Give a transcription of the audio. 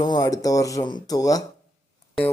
അടുത്ത വർഷം തുക.